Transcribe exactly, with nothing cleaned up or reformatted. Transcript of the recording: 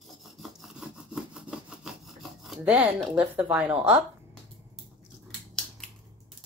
Then lift the vinyl up.